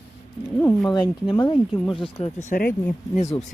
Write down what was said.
Ну, маленькі, не маленькі, можна сказати, середні, не зовсім.